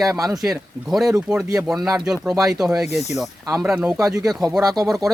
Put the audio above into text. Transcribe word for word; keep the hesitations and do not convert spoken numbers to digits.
মানুষের ঘরের উপর দিয়ে বন্যার জল প্রবাহিত হয়ে গিয়েছিল। আমরা নৌকা যুগে খবরাখবর করে।